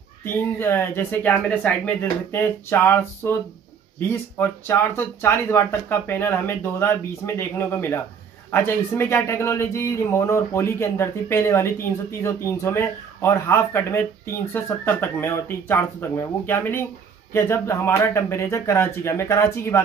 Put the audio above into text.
तीन जैसे कि आप मेरे साइड में देख सकते हैं 420 और 440 वाट तक का पैनल हमें 2020 में देखने को मिला। अच्छा, इसमें क्या टेक्नोलॉजी मोनो और पोली के अंदर थी, पहले वाली 330 और 300 में, और हाफ कट में 370 तक में और 400 तक में। वो क्या मिली कि जब हमारा टेम्परेचर कराची का, मैं कराची की बात।